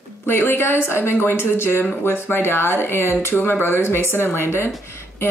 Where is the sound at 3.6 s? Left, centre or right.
Left.